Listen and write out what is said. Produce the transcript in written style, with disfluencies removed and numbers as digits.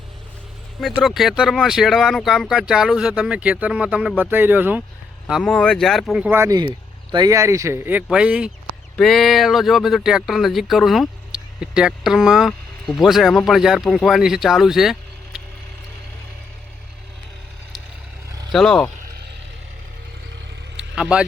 મિત્રો, ખેતરમાં શેડવાનું કામકાજ ચાલુ છે. તમે ખેતરમાં તમને બતાવી રહ્યો છું. આમાં હવે જાર પૂંખવાની તૈયારી છે. એક ભાઈ પેલો જો મિત્રો, ટ્રેક્ટર નજીક કરું છું, એ ટ્રેક્ટરમાં ઊભો છે, એમાં પણ જાર પૂંખવાની છે, ચાલુ છે. ચલો આ બાજુ.